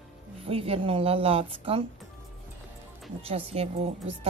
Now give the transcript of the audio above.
Вывернула лацкан. Сейчас я его выставлю.